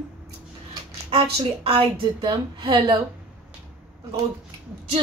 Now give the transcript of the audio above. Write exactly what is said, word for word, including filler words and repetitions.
Actually, I did them. Hello. Go just.